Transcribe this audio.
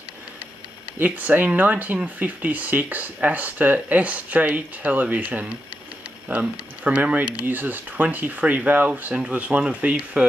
It's a 1956 Astor SJ television. From memory, it uses 23 valves and was one of the first.